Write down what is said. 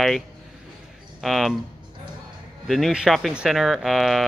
The new shopping center.